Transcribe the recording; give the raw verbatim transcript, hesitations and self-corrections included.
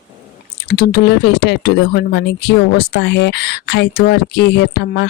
তুলতুলের ফেসটা একটু দেখুন, মানে কি অবস্থা, হে খাইতো আর কি, হে ঠাম্মা।